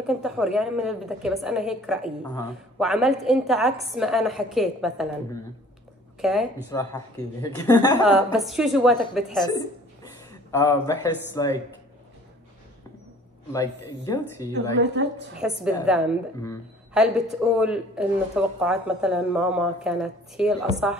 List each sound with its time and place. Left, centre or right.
0.0 s a woman's voice: centre
6.2 s a woman's voice: centre
10.5 s speech: centre
13.5 s speech: centre
14.5 s a woman's voice: right
15.3 s a woman's voice: centre